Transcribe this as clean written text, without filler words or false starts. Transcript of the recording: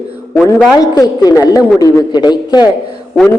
உன் வாழ்க்கைக்கு நல்ல முடிவு கிடைக்க உன்